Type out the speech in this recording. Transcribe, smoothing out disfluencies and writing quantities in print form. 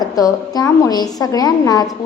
त्यामुळे सगळ्यांनाच.